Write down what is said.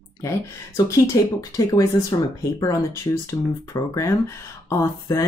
Okay, so key takeaways is from a paper on the Choose to Move program.